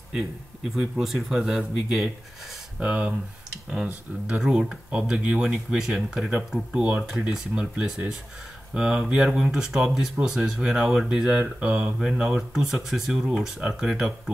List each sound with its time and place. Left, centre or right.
0.7 s a man's voice: centre; by 7.1 s right
7.1 s speech: centre